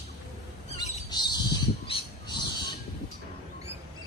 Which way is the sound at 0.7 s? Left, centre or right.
Centre.